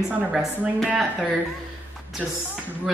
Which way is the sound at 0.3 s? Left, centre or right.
Centre.